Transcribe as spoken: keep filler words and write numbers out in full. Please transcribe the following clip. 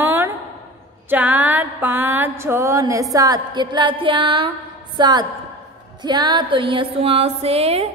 ચાર, પાંચ, છ ને સાત. કેટલા થયા? સાત થયા. તો અહીંયા શું આવશે?